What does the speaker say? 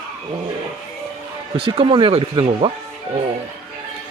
그 시꺼먼 애가 이렇게 된 건가?